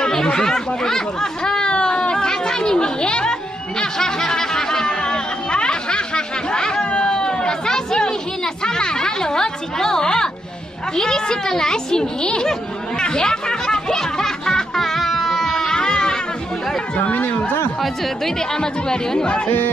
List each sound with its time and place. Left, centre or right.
0.0 s chatter: centre
3.8 s snicker: centre
8.6 s music: centre
11.0 s a woman's voice: centre
12.4 s chatter: centre
15.8 s goat: centre
17.1 s a sound: left
17.8 s speech: centre
18.5 s speech: centre